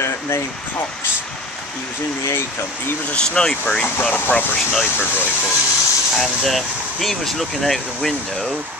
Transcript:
Named Cox. He was in the A Company. He was a sniper. He got a proper sniper rifle. And he was looking out the window.